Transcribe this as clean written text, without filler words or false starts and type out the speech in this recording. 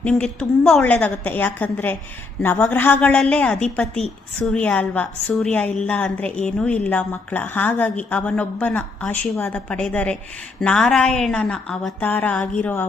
ನಿಮಗೆ ತುಂಬ ಒಳ್ಳೆಯದಾಗುತ್ತೆ. ಯಾಕಂದರೆ ನವಗ್ರಹಗಳಲ್ಲೇ ಅಧಿಪತಿ ಸೂರ್ಯ ಅಲ್ವಾ? ಸೂರ್ಯ ಇಲ್ಲ ಅಂದರೆ ಏನೂ ಇಲ್ಲ ಮಕ್ಕಳ. ಹಾಗಾಗಿ ಅವನೊಬ್ಬನ ಆಶೀರ್ವಾದ ಪಡೆದರೆ ನಾರಾಯಣನ ಅವತಾರ ಆಗಿರೋ.